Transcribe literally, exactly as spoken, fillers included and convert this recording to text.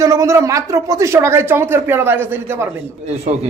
জন্য বন্ধুরা মাত্র পঁচিশশো টাকায় চমৎকার পেয়ারা বাইরের কাছে নিতে পারবেন। এই শৌখিন।